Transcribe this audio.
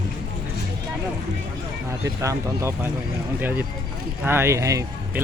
มาติดตามตอนต่อไปพ่อแม่พี่น้อง เดี๋ยวจะถ่ายให้เป็น